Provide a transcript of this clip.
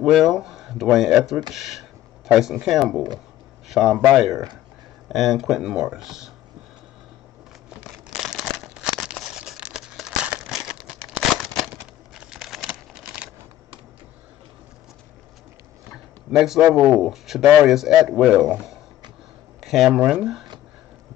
Will, Dwayne Etheridge, Tyson Campbell, Sean Beyer, and Quentin Morris. Next level, Chadarius Atwell, Cameron,